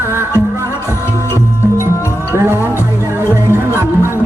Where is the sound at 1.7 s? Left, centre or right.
Left.